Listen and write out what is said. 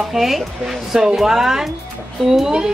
Okay? So, 1, 2,